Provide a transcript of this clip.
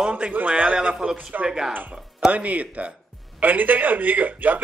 Ontem com ela, ela falou que te pegava. Anitta. Anitta é minha amiga. Já.